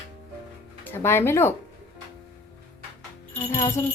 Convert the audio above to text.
สบายไหมลูก เท้าส้ม